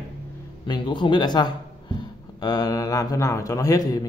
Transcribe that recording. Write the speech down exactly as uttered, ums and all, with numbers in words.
Mình cũng không biết tại sao. À, làm thế nào cho nó hết thì mình.